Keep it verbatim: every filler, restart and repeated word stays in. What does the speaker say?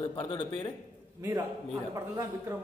படத்தோட பேரு மீரா. அந்த படத்துல தான் விக்ரம்.